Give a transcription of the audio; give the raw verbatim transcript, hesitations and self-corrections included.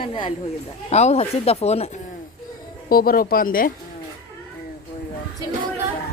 ಅಲ್ಲಿ ಹೋಗಿದ್ದ. ಹೌದು, ಹಚ್ಚಿದ್ದ ಫೋನ್, ಹೋಗ್ಬರೋಪ್ಪ ಅಂದೆ.